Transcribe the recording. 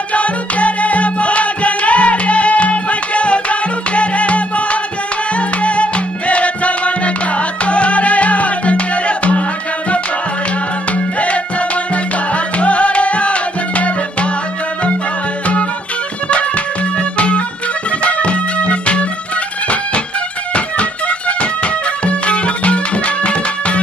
जाणू तेरे बाग में रे, मैं के उजाड़ू तेरे बाग में रे, मेरे चमन का चोर आज तेरे बाग में पाया, मेरे चमन का चोर आज तेरे बाग में पाया।